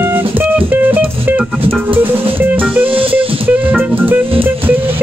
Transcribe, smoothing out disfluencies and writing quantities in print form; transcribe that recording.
(no speech)